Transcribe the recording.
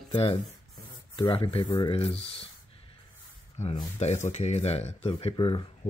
That the wrapping paper is, I don't know, that it's okay, that the paper